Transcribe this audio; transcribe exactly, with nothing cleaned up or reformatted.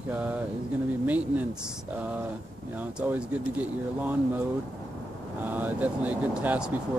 Uh, is gonna be maintenance. Uh, you know, it's always good to get your lawn mowed. Uh, definitely a good task before